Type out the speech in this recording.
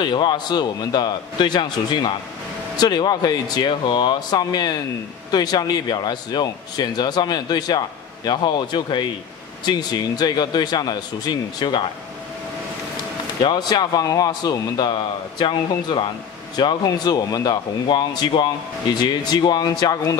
这里的话是我们的对象属性栏，这里的话可以结合上面对象列表来使用，选择上面的对象，然后就可以进行这个对象的属性修改。然后下方的话是我们的加工控制栏，主要控制我们的红光、激光以及激光加工。